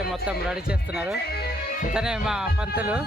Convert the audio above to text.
మొత్తం రెడీ చేస్తున్నారు. ఇతనే మా పంతులు.